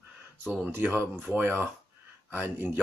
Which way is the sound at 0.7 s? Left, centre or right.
Right.